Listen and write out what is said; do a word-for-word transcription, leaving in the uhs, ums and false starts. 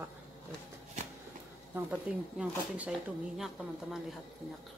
Yang penting, yang penting saya itu minyak teman-teman, lihat minyak.